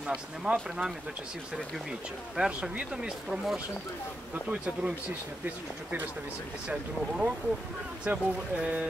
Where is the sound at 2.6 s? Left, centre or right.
Centre.